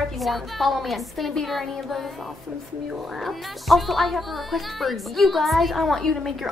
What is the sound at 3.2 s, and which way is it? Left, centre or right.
A woman's voice, centre.